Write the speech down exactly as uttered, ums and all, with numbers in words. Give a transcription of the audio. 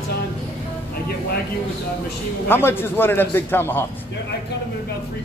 Time. I get Wagyu with uh, machine. How much is one of them big tomahawks? I cut them at about three.